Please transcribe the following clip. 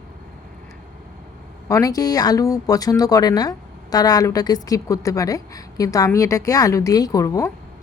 অনেকেই আলু পছন্দ করে না, তারা আলুটাকে স্কিপ করতে পারে, কিন্তু আমি এটাকে আলু দিয়েই করব।